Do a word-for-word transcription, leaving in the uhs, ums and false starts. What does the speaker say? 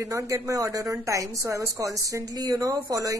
Did not get my order on time, so I was constantly, you know, following.